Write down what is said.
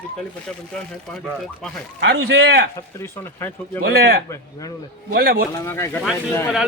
40, 50, 55, 60, 65, 70, 65. સારું છે. 3660 રૂપિયા. બોલે. વેણું લે. બોલે બોલે. 35 ઉપર.